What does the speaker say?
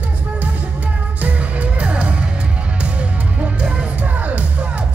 Desperation guaranteed. Well,